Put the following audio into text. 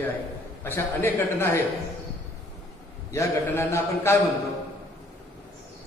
आहे. अशा अनेक घटना आहेत. या घटनांना आपण काय म्हणतो?